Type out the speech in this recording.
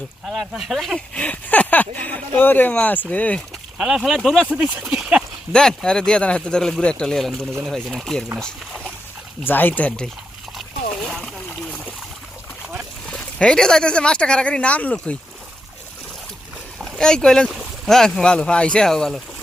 ওরে মাছ রে। ফালা ফালা দৌড়াচ্ছে। দেন, আরে দিয়ে দেন, হাতে দরকার ঘুরে একটা লিয়ে এলেন, দুজনে পাইছে না কি আর বিনাশ যাই তো হেডাই। এইটা যাইতেছে মাছটা খারাপ করি নাম লোক কই এই কইলেন। হ্যাঁ ভালো পাইছে, হ্যাঁ ভালো।